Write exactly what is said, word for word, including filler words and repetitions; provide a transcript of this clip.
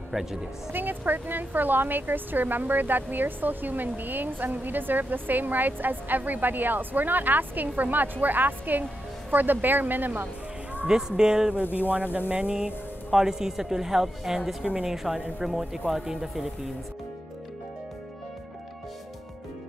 Prejudice. I think it's pertinent for lawmakers to remember that we are still human beings and we deserve the same rights as everybody else. We're not asking for much, we're asking for the bare minimum. This bill will be one of the many policies that will help end discrimination and promote equality in the Philippines.